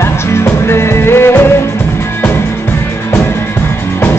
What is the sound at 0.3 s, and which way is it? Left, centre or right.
Music, left.